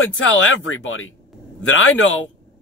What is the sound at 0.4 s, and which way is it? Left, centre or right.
Speech, left.